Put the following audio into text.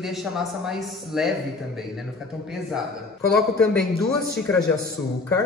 Deixa a massa mais leve também, né? Não fica tão pesada. Coloco também 2 xícaras de açúcar.